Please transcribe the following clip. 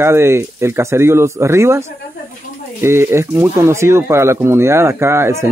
De el caserío Los Rivas. Es muy conocido para la comunidad acá el señor.